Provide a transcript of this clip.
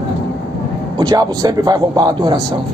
O diabo sempre vai roubar a adoração.